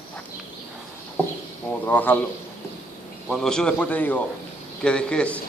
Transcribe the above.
Vamos a trabajarlo. Cuando yo después te digo que dejes